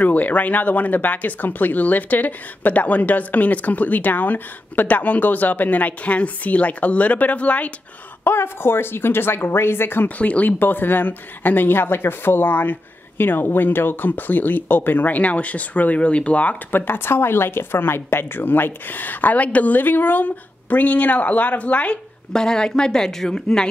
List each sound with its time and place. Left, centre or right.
0.0 s speech: left
8.2 s a woman's voice: left
10.1 s speech: left
10.6 s a woman's voice: left
16.8 s speech: left
22.3 s speech: centre